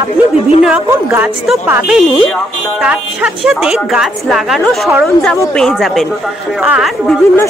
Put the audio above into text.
আপনি বিভিন্ন রকম গাছ তো পাবেনই, তার সাথে সাথে গাছ লাগানোর সরঞ্জামও পেয়ে যাবেন। আর বিভিন্ন